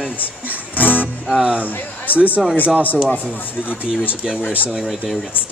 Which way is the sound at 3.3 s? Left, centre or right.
Left.